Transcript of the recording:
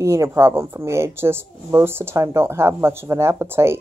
Being a problem for me. I just most of the time don't have much of an appetite.